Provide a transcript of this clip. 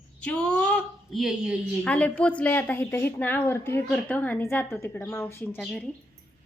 चू ये ये ये. आलोय, पोचलोय आता इथं. इथनं आवरतो, हे करतो आणि जातो तिकडं मावशींच्या घरी.